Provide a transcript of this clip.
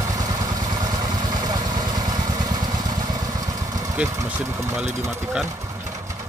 Oke, mesin kembali dimatikan.